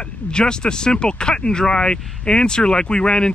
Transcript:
Just a simple cut and dry answer like we ran into.